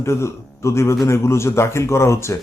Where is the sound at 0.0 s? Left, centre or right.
Left.